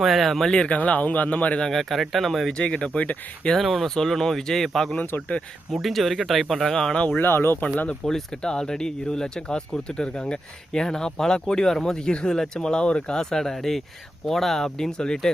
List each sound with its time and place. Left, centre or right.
0.0 s speech: centre
0.5 s speech: left
0.8 s speech: left
1.6 s speech: centre
2.5 s speech: left
3.6 s speech: centre
3.8 s speech: centre
7.2 s speech: left
8.0 s speech: centre